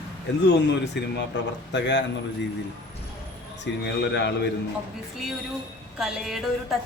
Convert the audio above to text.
എന്ത് തോന്നുന്നു ഒരു സിനിമ പ്രവർത്തക എന്നുള്ള രീതിയിൽ സിനിമയിലുള്ള ഒരാൾ വരുന്നു? ഒബ്വിയസ്ലി ഒരു കലയുടെ ഒരു ടച്ച്.